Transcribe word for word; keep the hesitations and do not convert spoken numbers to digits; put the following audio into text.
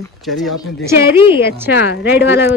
Cherry आपने देखी? Cherry, अच्छा रेड वाला।